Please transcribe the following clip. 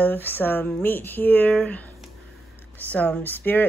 Some meat here, some spirit.